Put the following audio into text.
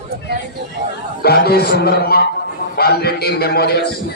Gandhi Sundaramma Balireddy memorials.